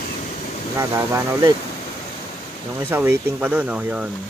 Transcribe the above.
Wala, baba na ulit. Yung isa waiting pa doon, oh, yun.